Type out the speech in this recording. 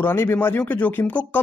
पुरानी बीमारियों के जोखिम को कम।